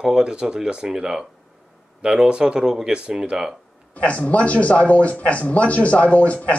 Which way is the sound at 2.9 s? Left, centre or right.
Right.